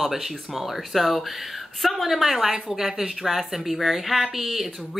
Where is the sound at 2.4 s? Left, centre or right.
Centre.